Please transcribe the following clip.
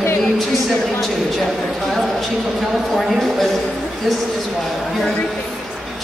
B 272, Jennifer Kyle of Chico, California, with This Is Why I'm Here.